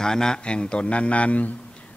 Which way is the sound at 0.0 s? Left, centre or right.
Centre.